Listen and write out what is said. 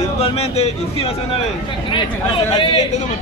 Virtualmente, inscríbanse una vez. Al siguiente número.